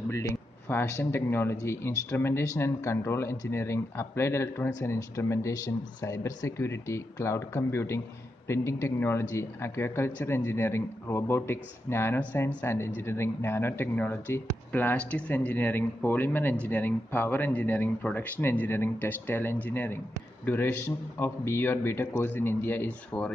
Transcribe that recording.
Building, Fashion Technology, Instrumentation and Control Engineering, Applied Electronics and Instrumentation, Cyber Security, Cloud Computing, Printing Technology, Aquaculture Engineering, Robotics, Nanoscience and Engineering, Nanotechnology, Plastics Engineering, Polymer Engineering, Power Engineering, Production Engineering, Textile Engineering. Duration of BE or BTech course in India is 4.